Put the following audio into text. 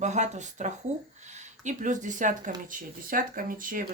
Багато страху. І плюс десятка мечей. Десятка мечей.